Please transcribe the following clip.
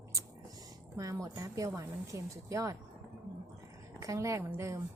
มาหมดนะ เปรี้ยวหวานมันเค็มสุดยอด ครั้งแรกเหมือนเดิม